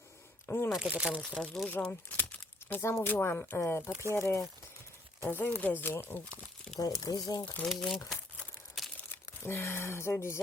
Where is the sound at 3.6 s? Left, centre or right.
Left.